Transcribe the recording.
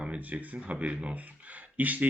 Edeceksin, haberin olsun. İşle